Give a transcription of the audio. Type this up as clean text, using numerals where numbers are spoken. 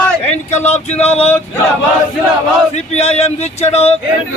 ইনকলাব জিন্দাবাদ। সিপিআইএম দিচ্ছে ডাক।